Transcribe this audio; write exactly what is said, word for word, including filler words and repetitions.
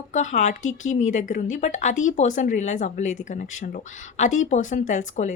యొక్క హార్ట్కి కీ మీ దగ్గర ఉంది. బట్ అది ఈ పర్సన్ రియలైజ్ అవ్వలేదు ఈ కనెక్షన్లో. అది ఈ పర్సన్ తెలుసుకోలేదు.